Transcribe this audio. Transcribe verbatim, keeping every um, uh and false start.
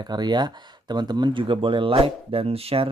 Karya. Teman-teman juga boleh like dan share.